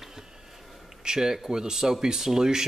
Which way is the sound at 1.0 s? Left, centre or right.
Centre.